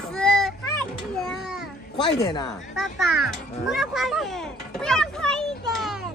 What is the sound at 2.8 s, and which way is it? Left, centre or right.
A child's voice, centre.